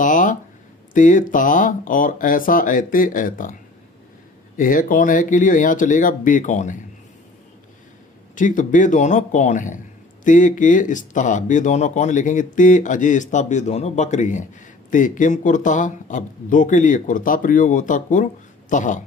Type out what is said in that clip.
ता, ते, ता और ऐसा, ऐते, ऐता। यह कौन है के लिए यहाँ चलेगा बे कौन है, ठीक। तो बे दोनों कौन है, ते के स्तः, बे दोनों कौन लिखेंगे, ते अजय स्तः, बे दोनों बकरी हैं। ते किम कुर्ता, अब दो के लिए कुर्ता प्रयोग होता, कुर्तः।